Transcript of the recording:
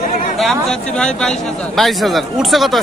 দাম চাচ্ছি ভাই 22,000। 22,000। উঠছে কত?